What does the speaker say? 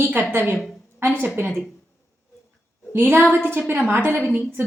కర్తవ్యం అని చెప్పినది. లీలావతి చెప్పిన మాటలు విని.